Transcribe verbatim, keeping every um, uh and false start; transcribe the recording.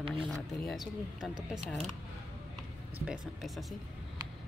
Tamaño de la batería es un tanto pesada. Es pesa, pesa así.